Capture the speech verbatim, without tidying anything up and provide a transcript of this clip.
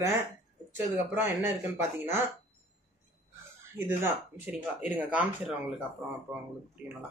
வச்சதுக்கப்புறம் என்ன இருக்குன்னு பார்த்தீங்கன்னா இதுதான், சரிங்களா? இருங்க காமிச்சிடுறேன் உங்களுக்கு, அப்புறம் அப்புறம் உங்களுக்கு புரியும் நல்லா.